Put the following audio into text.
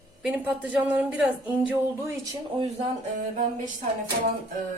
Benim patlıcanlarım biraz ince olduğu için o yüzden ben 5 tane falan.